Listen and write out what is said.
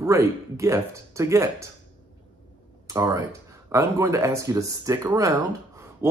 Great gift to get. All right, I'm going to ask you to stick around. We'll